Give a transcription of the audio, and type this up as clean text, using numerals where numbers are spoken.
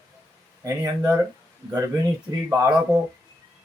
એની અંદર ગર્ભિણી સ્ત્રી, બાળકો.